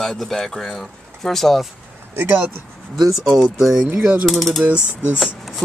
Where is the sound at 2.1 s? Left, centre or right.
Right.